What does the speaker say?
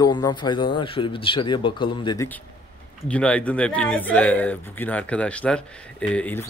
Ondan faydalanarak şöyle bir dışarıya bakalım dedik. Günaydın hepinize. Bugün arkadaşlar Elif